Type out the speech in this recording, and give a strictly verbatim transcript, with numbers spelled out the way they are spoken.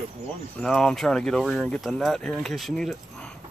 No, I'm trying to get over here and get the net here in case you need it.